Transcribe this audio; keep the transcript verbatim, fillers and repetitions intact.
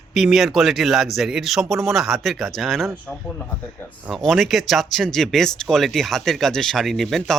Premier quality luxury, এটি সম্পূর্ণ মনে হয় হাতের কাজ, হ্যাঁ না? সম্পূর্ণ হাতের কাজ। অনেকে চাচ্ছেন যে বেস্ট কোয়ালিটি হাতের কাজের শাড়ি নেবেন। তাহলে।